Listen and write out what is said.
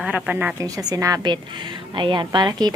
Harapan natin siya sinabit. Ayan, para kita.